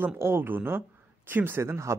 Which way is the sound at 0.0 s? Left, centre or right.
Right.